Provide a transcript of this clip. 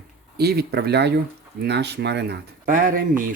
І відправляю в наш маринад. Перемішую.